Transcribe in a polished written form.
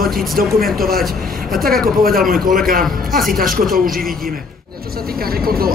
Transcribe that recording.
Zdokumentovať. A tak, ako povedal môj kolega, asi ťažko to už i vidíme. Čo sa týka rekordov.